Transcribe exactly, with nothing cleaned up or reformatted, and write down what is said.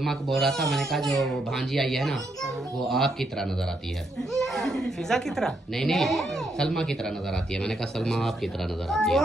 सलमा को बोल रहा था, मैंने कहा जो भांजी आई है ना वो आपकी तरह नजर आती है। फिजा की तरह? नहीं नहीं, सलमा की तरह नजर आती है। मैंने कहा सलमा आपकी तरह नजर आती है।